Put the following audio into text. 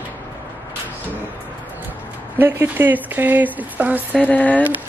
Look at this, guys. It's all set up.